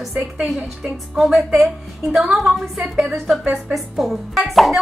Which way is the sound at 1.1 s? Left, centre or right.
Centre.